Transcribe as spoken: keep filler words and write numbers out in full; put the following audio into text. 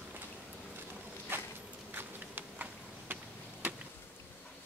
(no speech)